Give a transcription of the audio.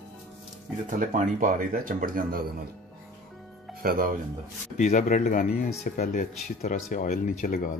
ये थले पानी पा रही था, चंबड़ जाता, ਉਹਦੇ ਨਾਲ फायदा हो जाता। पिज़्ज़ा ब्रेड लगानी है, इससे पहले अच्छी तरह से ऑयल नीचे लगा।